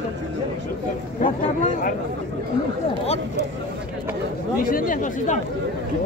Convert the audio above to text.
Nechtadan deyapsiz sizdan?